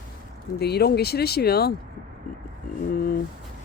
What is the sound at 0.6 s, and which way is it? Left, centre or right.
Speech, left.